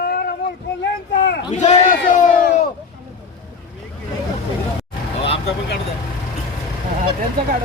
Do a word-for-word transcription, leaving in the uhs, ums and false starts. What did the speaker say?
अमोल कोल्हेंचा विजय असो. आमचा पण काढू द्या. त्यांचा काढ.